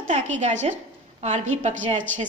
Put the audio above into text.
ताकि गाजर और भी पक जाए अच्छे।